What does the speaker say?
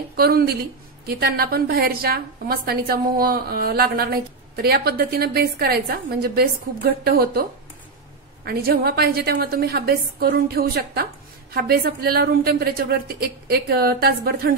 करून दिली की त्यांना पण बाहेरच्या मस्तानीचा मोह लागणार नाही. तर या पद्धतीने बेस करायचा, म्हणजे बेस खूप घट्ट होतो आणि जेव्हा पाहिजे तेव्हा तुम्ही हा बेस करून ठेवू शकता. हा बेस आपल्याला रूम टेम्परेचरवरती एक तासभर थंड.